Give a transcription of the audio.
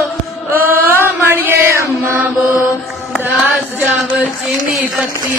ओ मड़िये अम्मा वो, दाल चावल चीनी पत्ती।